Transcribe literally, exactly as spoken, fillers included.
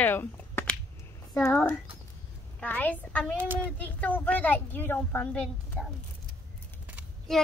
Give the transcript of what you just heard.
So, guys, I'm gonna move these over that you don't bump into them.